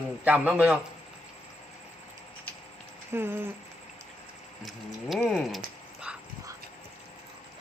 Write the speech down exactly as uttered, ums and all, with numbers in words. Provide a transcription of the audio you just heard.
จำบ้างไหมเนาะ อืม อื้อหือ